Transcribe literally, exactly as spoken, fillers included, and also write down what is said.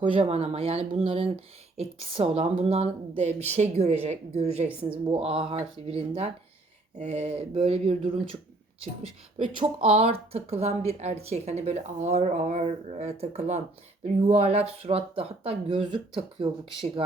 Kocaman ama yani bunların etkisi olan, bundan da bir şey görecek, göreceksiniz bu A harfi birinden. Ee, böyle bir durum çık çıkmış. Böyle çok ağır takılan bir erkek, hani böyle ağır ağır e, takılan, böyle yuvarlak suratlı, hatta gözlük takıyor bu kişi.